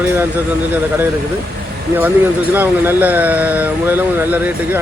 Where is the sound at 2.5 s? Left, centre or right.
Centre.